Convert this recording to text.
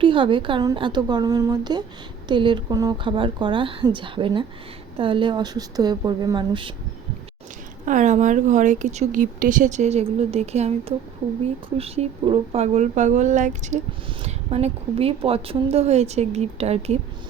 হবে, কারণ এত গরমের মধ্যে তেলের কোনো খাবার করা যাবে না, তাহলে অসুস্থ হয়ে পড়বে মানুষ। আর আমার ঘরে কিছু গিফট এসেছে, যেগুলো দেখে আমি তো খুবই খুশি, পুরো পাগল পাগল লাগছে, মানে খুবই পছন্দ হয়েছে গিফট আর কি।